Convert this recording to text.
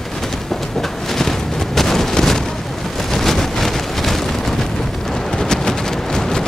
(no speech)